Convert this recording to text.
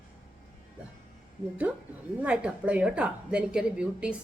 എന്നിട്ട് നന്നായിട്ട് അപ്ലൈ ചെയ്യാം കേട്ടോ. ഇതെനിക്കൊരു ബ്യൂട്ടി.